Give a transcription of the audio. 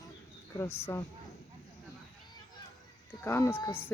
Краса. Така у нас красива.